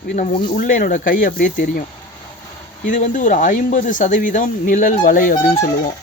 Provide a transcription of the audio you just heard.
நம்ம உள்ளே என்னோடய கை அப்படியே தெரியும். இது வந்து ஒரு 50% நிழல் வலை அப்படின்னு சொல்லுவோம்.